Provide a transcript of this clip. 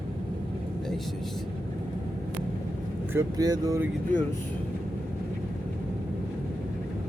Neyse işte. Köprüye doğru gidiyoruz.